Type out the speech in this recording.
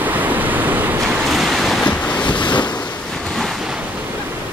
(no speech)